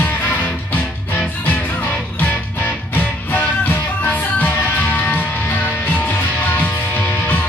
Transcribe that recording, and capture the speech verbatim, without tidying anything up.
To be told. Love for so long, love the jukebox.